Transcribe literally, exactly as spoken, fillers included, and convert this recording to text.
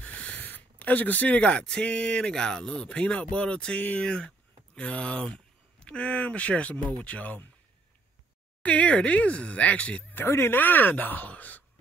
As you can see, they got ten. They got a little peanut butter tin. Um, yeah, I'm gonna share some more with y'all. Look here, these is actually thirty-nine dollars.